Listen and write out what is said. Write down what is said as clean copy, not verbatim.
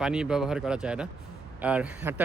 পানি ব্যবহার করা যায় না। আর হাঁটতে।